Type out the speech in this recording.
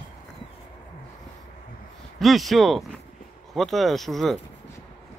Ну все, хватаешь уже.